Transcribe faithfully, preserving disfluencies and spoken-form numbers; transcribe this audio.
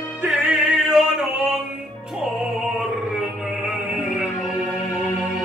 Dio non tornerò.